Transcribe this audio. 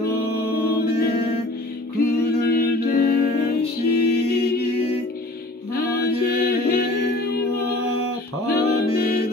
그늘 되시니 낮에 해와 밤에.